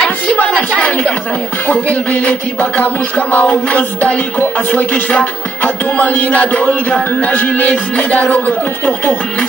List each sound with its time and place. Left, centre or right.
0.4 s music: left